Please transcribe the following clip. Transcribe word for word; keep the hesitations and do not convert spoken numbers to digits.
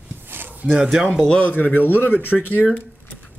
Now down below is gonna be a little bit trickier.